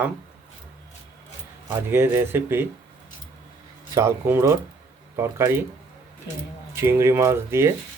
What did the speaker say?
আজকের রেসিপি চাল কুমড়োর তরকারি চিংড়ি মাছ দিয়ে।